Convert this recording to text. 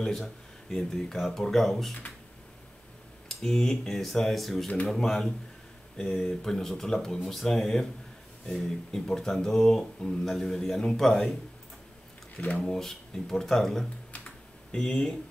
Identificada por Gauss. Y esa distribución normal, pues nosotros la podemos traer importando la librería NumPy, que le damos a importarla, y